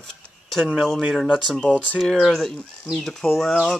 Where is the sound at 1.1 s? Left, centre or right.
Centre.